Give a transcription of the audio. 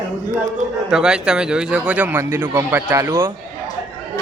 તો ગાઈસ, તમે જોઈ શકો છો મંદિરનું કામકાજ ચાલુ હો.